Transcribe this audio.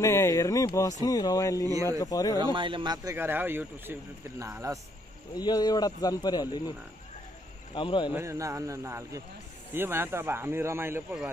हेर्ने बस्ने रमाइलो लिने मात्र पर्यो हैन। रमाइलो मात्रै गरे हो, युट्युब सिट्युबतिर नहालस्। यो एउटा त जानु परिहाल्यो नि हाम्रो हैन। नहाल के यो भने त अब हामी रमाइलो पो।